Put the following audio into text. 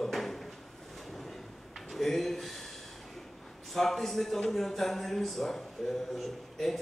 Farklı hizmet alım yöntemlerimiz var.